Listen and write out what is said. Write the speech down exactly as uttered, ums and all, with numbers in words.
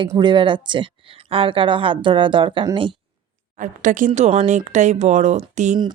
ঘুরে বেড়াচ্ছে, আর কারো হাত ধরার দরকার নেই। পার্কটা কিন্তু অনেকটাই বড়, তিন।